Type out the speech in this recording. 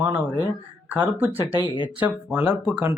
ஒரு கருப்பு சட்டை HF வளர்ப்பு கன்று.